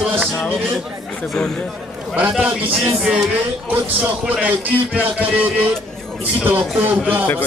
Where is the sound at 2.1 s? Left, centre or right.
Centre.